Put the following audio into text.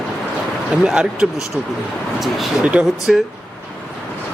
আমি আরেকটা প্রশ্ন করি। জি। এটা হচ্ছে,